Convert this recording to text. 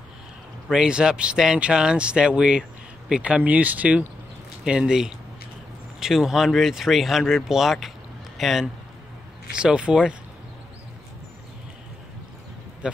Raise up stanchions that we become used to in the 200, 300 block and so forth. The